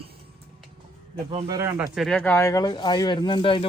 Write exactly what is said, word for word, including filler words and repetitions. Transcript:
Japan പേര കണ്ട ചെറിയ കായകൾ ആയി വരുന്നുണ്ട്. അതിന്റെ.